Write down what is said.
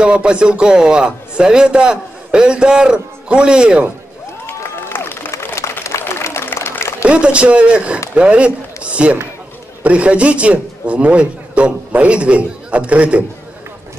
Поселкового совета Эльдар Кулиев. Этот человек говорит всем: приходите в мой дом, мои двери открыты.